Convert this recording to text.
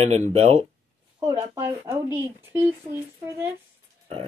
And belt. Hold up, I would need two sleeves for this.